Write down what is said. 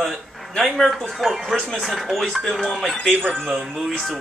Nightmare Before Christmas has always been one of my favorite movies to